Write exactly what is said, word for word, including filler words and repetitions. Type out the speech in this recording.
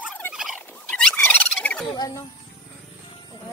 Ano?